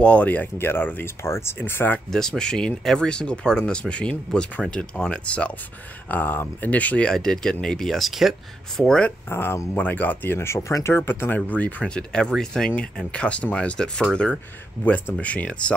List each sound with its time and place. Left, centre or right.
0.0 s speech: centre
2.0 s speech: centre
8.7 s speech: centre
9.3 s speech: left
9.8 s speech: left
11.8 s speech: centre
15.1 s speech: centre